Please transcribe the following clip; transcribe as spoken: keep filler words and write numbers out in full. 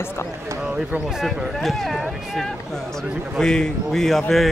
ですか？ Uh, we promote super next season. What do you think about We we are very.